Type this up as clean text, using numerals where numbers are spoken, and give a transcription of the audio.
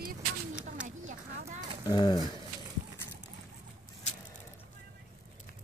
ว่ามันมีตรงไหนที่เหยียบเท้าได้ เออ